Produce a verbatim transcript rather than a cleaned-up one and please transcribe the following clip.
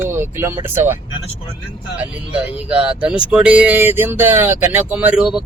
Kilometres ಅವ. ಅಲ್ಲಿಂದ ಈಗ ಧನುಷ್ಕೋಡಿದಿಂದ ಕನ್ಯಾಕುಮಾರಿ ಹೋಗ್ಬೇಕು.